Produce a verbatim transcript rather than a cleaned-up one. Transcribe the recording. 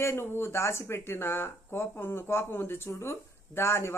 నువ్వు దాచిపెట్టిన కోపం కోపం ఉంది చూడు, దాని.